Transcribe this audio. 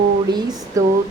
Odisto.